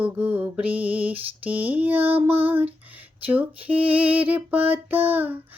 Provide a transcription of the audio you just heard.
গো বৃষ্টি আমার চোখের পাতা।